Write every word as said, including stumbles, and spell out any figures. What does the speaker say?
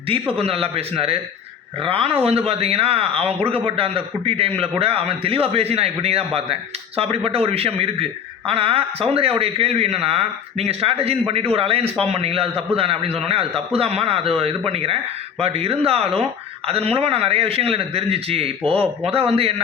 தீபக் வந்து நல்லா பேசினார். ராணவ் வந்து பார்த்தீங்கன்னா அவன் கொடுக்கப்பட்ட அந்த குட்டி டைமில் கூட அவன் தெளிவாக பேசி நான் இப்படி தான் பார்த்தேன். ஸோ அப்படிப்பட்ட ஒரு விஷயம் இருக்குது. ஆனால் சௌந்தர்யாவுடைய கேள்வி என்னென்னா, நீங்கள் ஸ்ட்ராட்டஜின்னு பண்ணிவிட்டு ஒரு அலையன்ஸ் ஃபார்ம் பண்ணீங்களா, அது தப்பு தானே அப்படின்னு சொன்னோன்னே, அது தப்பு தான்மா, நான் அதை இது பண்ணிக்கிறேன். பட் இருந்தாலும் அதன் மூலமாக நான் நிறைய விஷயங்கள் எனக்கு தெரிஞ்சிச்சு. இப்போது மொதல் வந்து என்ன.